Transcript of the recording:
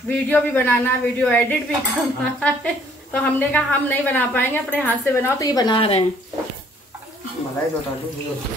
Video भी बनाना, video edit भी करना है। तो हमने कहा हम नहीं बना पाएंगे, अपने हाथ से बनाओ, तो ये बना रहे हैं। मलाई तो।